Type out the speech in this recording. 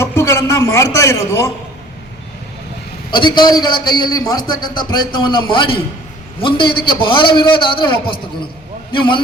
ತಪ್ಪುಗಳನ್ನ ಮಾಡ್ತಾ ಇರೋದು ಅಧಿಕಾರಿಗಳ ಕೈಯಲ್ಲಿ ಮಾಡಿಸ್ತಕ್ಕಂಥ ಪ್ರಯತ್ನವನ್ನ ಮಾಡಿ, ಮುಂದೆ ಇದಕ್ಕೆ ಬಹಳ ವಿರೋಧ ಆದರೆ ವಾಪಸ್ ತಗೊಳ್ಳೋದು. ನೀವು ಮೊನ್ನೆ.